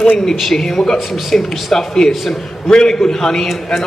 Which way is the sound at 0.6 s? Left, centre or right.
Centre.